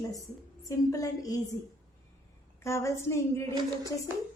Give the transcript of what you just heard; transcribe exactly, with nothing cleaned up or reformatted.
Lassi simple and easy. కావాల్సిన ingredients వచ్చేసి.